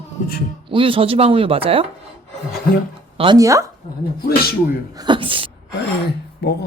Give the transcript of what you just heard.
그렇지. 우유 저지방 우유 맞아요? 아니야. 아니야? 아니야. 후레쉬 우유. 빨리 먹어.